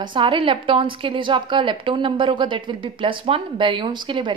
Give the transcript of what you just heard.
सारे लेप्टॉन्स के लिए जो आपका लेप्टोन नंबर होगा that will be +1, baryons के लिए।